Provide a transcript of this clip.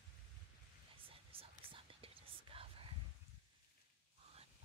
Like I said, there's always something to discover on.